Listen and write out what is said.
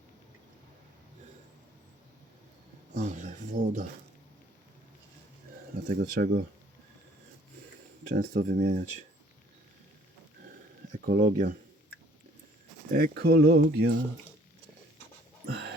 Ale woda. Dlatego trzeba go często wymieniać. Ekologia. Ekologia.